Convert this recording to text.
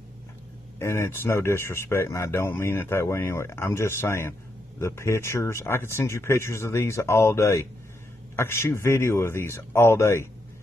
And it's no disrespect, and I don't mean it that way anyway. I'm just saying, the pictures, I could send you pictures of these all day. I could shoot video of these all day.